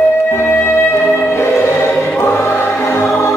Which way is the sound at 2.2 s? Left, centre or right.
Left.